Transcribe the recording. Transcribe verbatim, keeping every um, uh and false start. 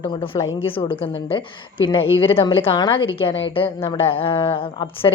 ഇങ്ങോട്ടും flying kiss കൊടുക്കുന്നുണ്ട്. പിന്നെ ഇവർ തമ്മിൽ കാണാതിരിക്കാനായിട്ട് നമ്മുടെ അപ്സര.